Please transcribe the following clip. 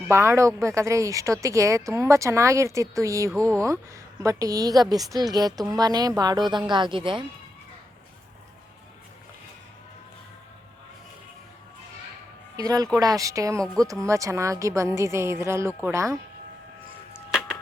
ಬಾಡೋಗ್ಬೇಕಾದ್ರೆ ಇಷ್ಟೊತ್ತಿಗೆ ತುಂಬ ಚೆನ್ನಾಗಿರ್ತಿತ್ತು ಈ ಹೂವು. ಬಟ್ ಈಗ ಬಿಸಿಲಿಗೆ ತುಂಬಾ ಬಾಡೋದಂಗೆ ಆಗಿದೆ. ಇದರಲ್ಲಿ ಕೂಡ ಅಷ್ಟೇ ಮೊಗ್ಗು ತುಂಬ ಚೆನ್ನಾಗಿ ಬಂದಿದೆ ಇದರಲ್ಲೂ ಕೂಡ.